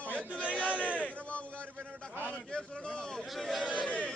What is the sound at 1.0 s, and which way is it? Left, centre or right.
Speech, left.